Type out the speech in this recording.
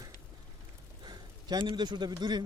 Kendimi de şurada bir durayım.